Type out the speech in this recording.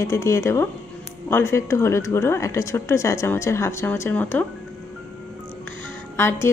এতে দিয়ে দেবো অল্প একটু হলুদ গুঁড়ো, একটা ছোট্ট চা চামচের হাফ চামচের মতো। আর দিয়ে